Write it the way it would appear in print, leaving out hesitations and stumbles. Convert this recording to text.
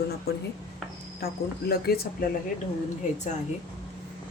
आपण हे टाकून लगेच आपल्याला हे ढवळून घ्यायचं आहे.